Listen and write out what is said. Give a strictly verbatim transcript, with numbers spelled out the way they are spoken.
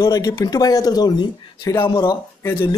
ଯେଉଁଟାକି ପିଣ୍ଟୁ ଭାଇ ହାତରେ ଜଳୁନି, ସେଇଟା ଆମର ଏ।